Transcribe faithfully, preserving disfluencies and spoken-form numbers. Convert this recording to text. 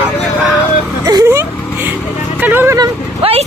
Kalua na. Wah.